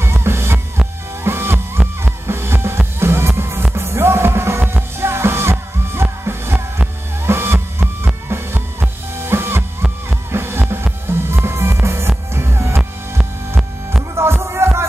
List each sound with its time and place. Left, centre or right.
0.0 s music: right
1.8 s music: centre
2.2 s music: right